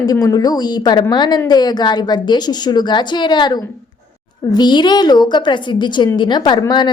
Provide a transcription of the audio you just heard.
మునులు ఈ పరమానందయ్య గారి వద్దే శిష్యులుగా చేరారు. వీరే లోక ప్రసిద్ధి చెందిన.